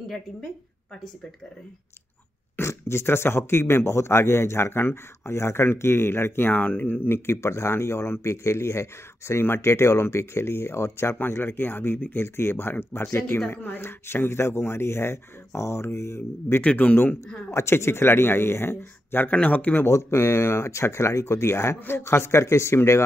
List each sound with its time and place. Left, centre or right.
2.7 s speech: left
6.5 s speech: left
16.6 s a man's voice: left
17.5 s a man's voice: left
19.9 s speech: left